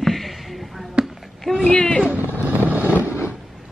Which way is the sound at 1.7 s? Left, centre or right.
Left.